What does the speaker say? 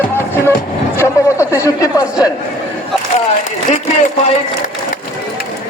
ছিল সম্ভবত 63%, GPA 5।